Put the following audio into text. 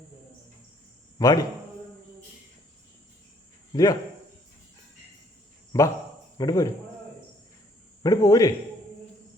വാടി ലിയോ, ബാ, ഇങ്ങോട്ട് പോര്, ഇങ്ങോട്ട് പോരേ.